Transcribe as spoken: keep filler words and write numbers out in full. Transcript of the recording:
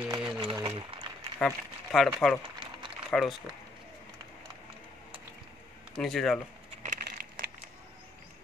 हाँ, फाड़ो फाड़ो फाड़ो उसको, नीचे डालो।